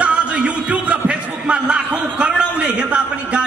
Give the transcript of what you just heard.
आज युट्युब र फेसबुकमा लाखौं करोडौंले हेर्दा पनि।